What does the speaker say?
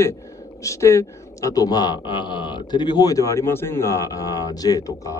そして、あと、まあ、テレビ放映ではありませんが、J とか、